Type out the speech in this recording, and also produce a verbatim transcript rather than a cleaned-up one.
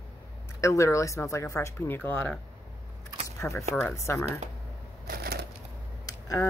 It literally smells like a fresh pina colada. It's perfect for the summer.